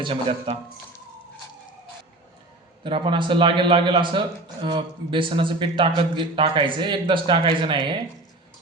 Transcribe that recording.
त्याच्यामध्ये आत्ता. तर आपण असं लागेल लागेल असं बेसनाचं पीठ टाकायचं, एकदाच टाकायचं नाही आहे.